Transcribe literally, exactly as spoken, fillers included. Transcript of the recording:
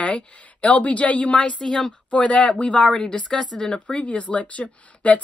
L B J, you might see him for that. We've already discussed it in a previous lecture. That